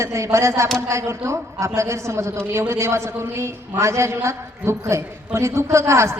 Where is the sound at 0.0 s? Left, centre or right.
Right.